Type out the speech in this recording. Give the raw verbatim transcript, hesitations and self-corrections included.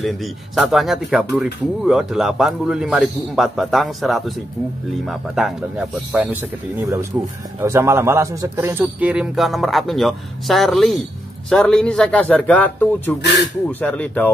Lendi. Satuannya tiga puluh ribu ya, delapan puluh lima ribu empat batang, seratus ribu lima batang. Tentunya buat Venus segede ini bosku. Nggak usah malam-malam, langsung screenshot kirim ke nomor admin ya. Shirley, Shirley ini saya kasih harga tujuh puluh ribu. Shirley.